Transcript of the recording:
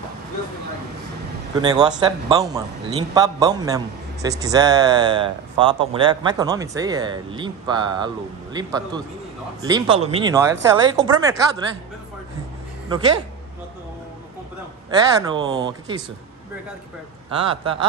Que o negócio é bom, mano. Limpa bom mesmo. Se vocês quiserem falar pra mulher, como é que é o nome disso aí? É limpa alumínio, limpa tudo. Limpa alumínio inox. Sei lá, ele comprou no mercado, né? No quê? No Comprão. É, no... O que que é isso? Mercado aqui perto. Ah, tá.